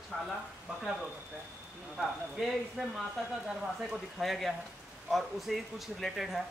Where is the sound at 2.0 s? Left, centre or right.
Centre.